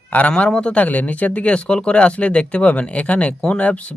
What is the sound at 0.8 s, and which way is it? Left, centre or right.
Speech, left.